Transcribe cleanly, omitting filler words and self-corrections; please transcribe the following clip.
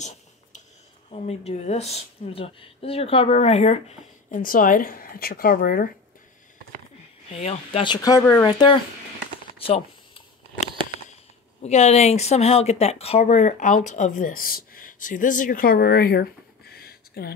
Let me do this. This is your carburetor right here. Inside, that's your carburetor. There you go. That's your carburetor right there. So, we gotta somehow get that carburetor out of this. See, this is your carburetor right here. It's gonna